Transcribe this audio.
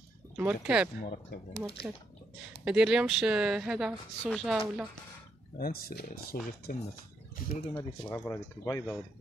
المركب. المركب. المركب. ما دير لهمش هذا الصوجه ولا؟ انت الصوجه تمت، نديروا لهم هذيك الغبرة، هذيك البيضة وديك.